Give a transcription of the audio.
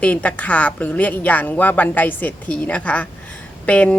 ตีนตะขาบหรือเรียกอีกอย่างว่าบันไดเศรษฐีนะคะ เป็น